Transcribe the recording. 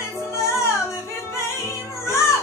It's love if it ain't rough.